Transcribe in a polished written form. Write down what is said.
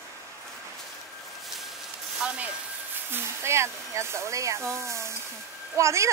好了没有？嗯，这样子要皱的样子。哦。哇，这里头。